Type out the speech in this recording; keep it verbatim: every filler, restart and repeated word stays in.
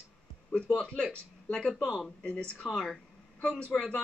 With what looked like a bomb in his car. Homes were evacuated.